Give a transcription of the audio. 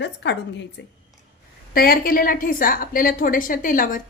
काढून घ्यायचे. तयार केलेला ठेचा आपल्याला थोड्याशा तेलावर.